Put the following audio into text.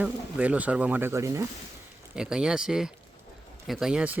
વહેલો સરવા માટે કરીને. એક અહીંયા છે, એક અહીંયા છે.